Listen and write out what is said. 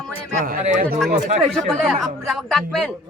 বলে আপনারা আমাকে ডাকবেন।